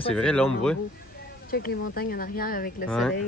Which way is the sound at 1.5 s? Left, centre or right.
Left.